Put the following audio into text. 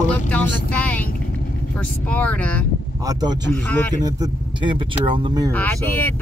Looked on the thing for Sparta. I thought you was looking at the temperature on the mirror. I did,